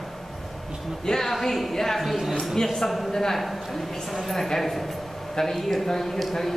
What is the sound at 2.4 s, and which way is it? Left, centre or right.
Speech, centre.